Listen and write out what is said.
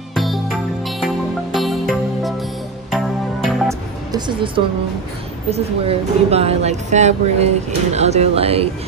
This is the storeroom. This is where you buy like fabric and other like